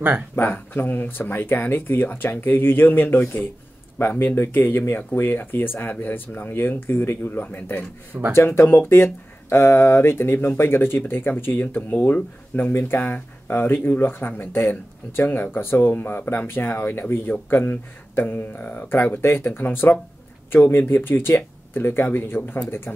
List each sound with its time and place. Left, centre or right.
0.4 s speech: left
8.1 s speech: right
8.5 s speech: left